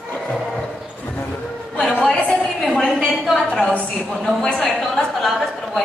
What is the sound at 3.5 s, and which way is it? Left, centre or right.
A woman's voice, centre.